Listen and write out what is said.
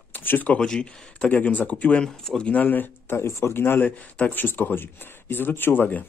Wszystko chodzi tak, jak ją zakupiłem, w oryginale tak wszystko chodzi. I zwróćcie uwagę,